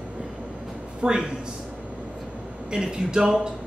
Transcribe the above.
Freeze. And if you don't,